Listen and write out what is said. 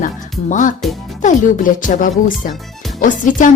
Мати та любляча бабуся. Освітян.